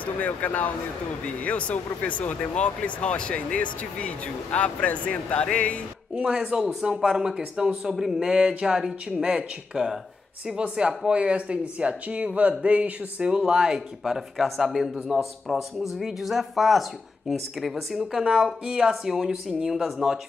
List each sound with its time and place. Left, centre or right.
0.0 s speech: left
6.1 s a man's voice: right
8.4 s speech: right
13.5 s a man's voice: centre
18.7 s a man's voice: centre